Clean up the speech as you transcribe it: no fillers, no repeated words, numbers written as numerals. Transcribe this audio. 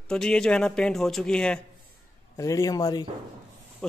तो जी ये जो है ना पेंट हो चुकी है रेडी हमारी।